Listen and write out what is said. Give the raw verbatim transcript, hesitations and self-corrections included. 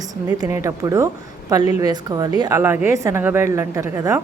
వస్తుంది తినేటప్పుడు. పల్లీలు వేసుకోవాలి. అలాగే శనగబేడలు అంటారు కదా.